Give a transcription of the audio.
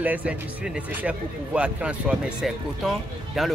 Les industries nécessaires pour pouvoir transformer ces cotons dans le